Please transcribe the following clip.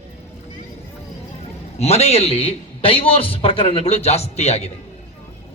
ಮನೆಯಲ್ಲಿ ಡೈವೋರ್ಸ್ ಪ್ರಕರಣಗಳು ಜಾಸ್ತಿ ಆಗಿದೆ.